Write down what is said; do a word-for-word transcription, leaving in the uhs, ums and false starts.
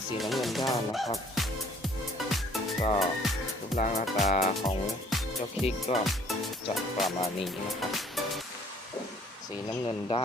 สีน้ำเงินด้านนะครับ ก็รูปร่างหน้าตาของเจ้าคลิกก็ จะประมาณนี้นะครับ สีน้ำเงินด้าน